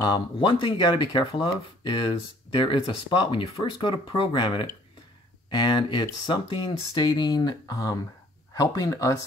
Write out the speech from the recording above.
One thing you got to be careful of is there is a spot when you first go to program it, and it's something stating helping us